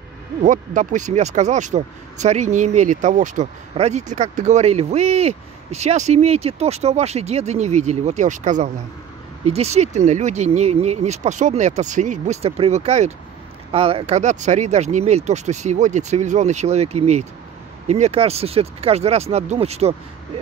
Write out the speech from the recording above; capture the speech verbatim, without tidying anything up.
Вот, допустим, я сказал, что цари не имели того, что родители как-то говорили, вы сейчас имеете то, что ваши деды не видели. Вот я уже сказал, да. И действительно, люди не, не, не способны это оценить, быстро привыкают. А когда цари даже не имели то, что сегодня цивилизованный человек имеет. И мне кажется, все-таки каждый раз надо думать, что.